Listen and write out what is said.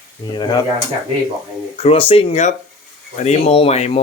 นี่นะครับ ยางแสบได้บอกให้เนี่ย ครัวซิ่งครับ อันนี้โมใหม่โม